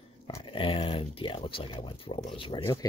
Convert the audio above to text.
All right, and yeah, it looks like I went through all those already. Okay,